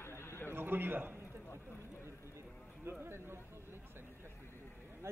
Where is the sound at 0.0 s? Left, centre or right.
Left.